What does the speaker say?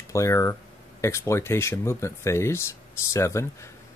Player exploitation movement phase, 7.